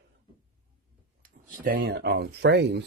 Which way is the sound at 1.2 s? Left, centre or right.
Right.